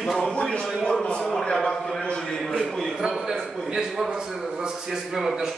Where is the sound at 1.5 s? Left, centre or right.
Centre.